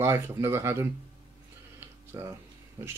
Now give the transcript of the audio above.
Like, I've never had them. So let's